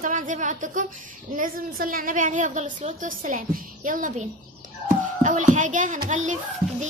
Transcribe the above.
طبعا زي ما قلت لكم لازم نصلي على النبي عليه أفضل الصلاة والسلام. يلا بينا. أول حاجة هنغلف دي.